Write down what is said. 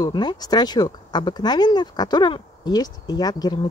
Строчок обыкновенный, в котором есть яд герметизм.